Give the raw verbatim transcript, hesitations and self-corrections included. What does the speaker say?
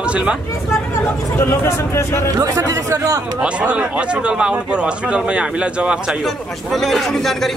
काउन्सिलमा location trace गर्नु। Hospital हस्पिटलमा आउनु पर्यो, हस्पिटलमा यहाँ हामीलाई जवाब चाहियो। जानकारी।